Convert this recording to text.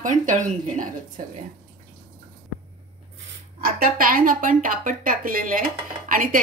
आपण तळून घेणार आहोत सगळ्या. आता पॅन आपण तापत टाकलेलं आहे आणि.